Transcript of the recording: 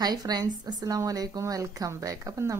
Hi friends, അസ്സലാമു അലൈക്കും, welcome back. അപ്പം